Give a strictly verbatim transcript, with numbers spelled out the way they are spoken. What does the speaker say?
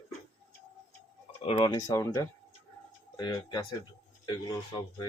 রনি সাউন্ডের ক্যাসেট এগুলো সব হয়ে।